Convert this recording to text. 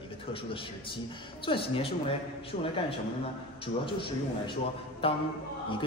一个特殊的时期。钻禧年是用来干什么的呢？主要就是用来说，当一个。